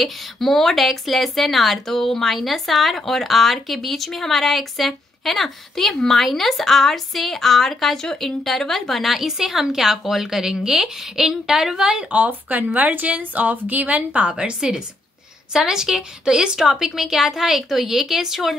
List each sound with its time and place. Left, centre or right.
0.0 s a woman's voice: centre
12.1 s a woman's voice: right
14.3 s a woman's voice: centre